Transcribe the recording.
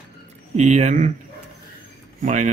En minus.